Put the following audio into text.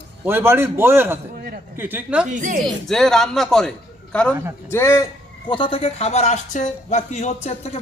ওই বাড়ির বউয়ের হাতে, কি ঠিক না? যে রান্না করে, কারণ যে কোথা থেকে খাবার আসছে বা কি হচ্ছে এর থেকে।